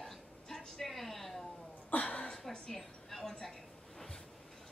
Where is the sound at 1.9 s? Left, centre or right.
Left.